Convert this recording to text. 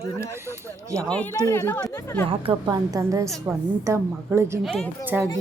ಯಾವುದೇ ರೀತಿ ಯಾಕಪ್ಪ ಅಂತಂದರೆ ಸ್ವಂತ ಮಗಳಿಗಿಂತ ಹೆಚ್ಚಾಗಿ.